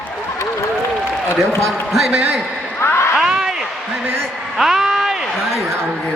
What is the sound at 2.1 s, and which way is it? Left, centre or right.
Speech, centre.